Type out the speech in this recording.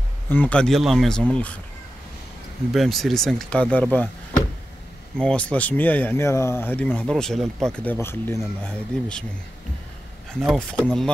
النقا ديال la maison من الآخر. ال BM série 5 تلقاها ضاربه ما واصلاش 100، يعني راه هادي ما نهضروش على ال pack دابا، خلينا مع هادي باش من حنا وفقنا الله.